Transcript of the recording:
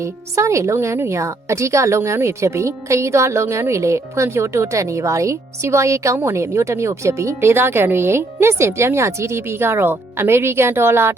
စတဲ့လုပ်ငန်းတွေကအဓိကလုပ်ငန်းတွေဖြစ်ပြီးခရီးသွားလုပ်ငန်းတွေလည်းဖွံ့ဖြိုးတိုးတက်နေပါတယ်။စီးပွားရေးကောင်းမွန်တဲ့မြို့တစ်မြို့ဖြစ်ပြီးဒေသခံတွေရဲ့နှစ်စဉ်ပျမ်းမျှ GDP ကတော့အမေရိကန်ဒေါ်လာ